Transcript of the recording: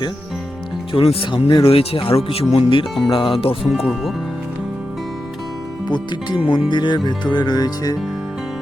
চলুন, সামনে রয়েছে আরও কিছু মন্দির, আমরা দর্শন করব। প্রতিটি মন্দিরের ভেতরে রয়েছে।